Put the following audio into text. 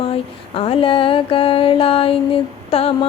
അലകളായി നൃത്തമാ.